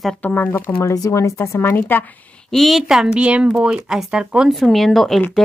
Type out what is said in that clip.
Estar tomando, como les digo, en esta semanita. Y también voy a estar consumiendo el té.